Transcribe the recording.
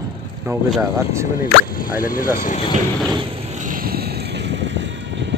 न' गोजा गासिबो नैबे आइलेन्ड गोजासो खिन्थु।